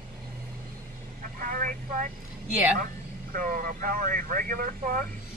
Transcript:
A Powerade slush? Yeah. So a Powerade regular slush?